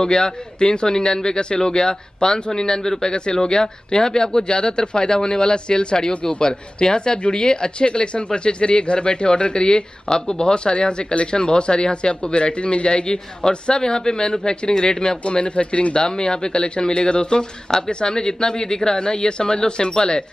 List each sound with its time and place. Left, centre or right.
0.0 s speech: left